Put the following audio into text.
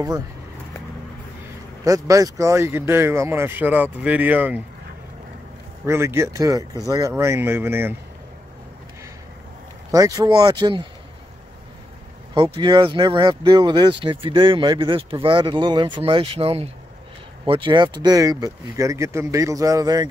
Over. That's basically all you can do. I'm gonna have to shut off the video and really get to it because I got rain moving in. Thanks for watching. Hope you guys never have to deal with this, and if you do, maybe this provided a little information on what you have to do, but you got to get them beetles out of there and